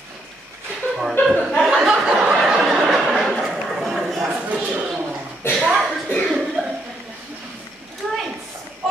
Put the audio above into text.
Good.